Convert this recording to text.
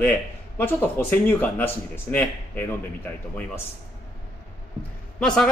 で、ちょっとこう先入観なしにですね、飲んでみたいと思います。佐賀